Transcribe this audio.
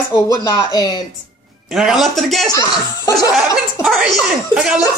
Or whatnot, and I got left at the gas station. That's what happened. All right, yeah. I got left.